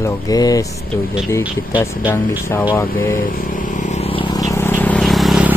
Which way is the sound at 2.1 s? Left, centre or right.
Centre.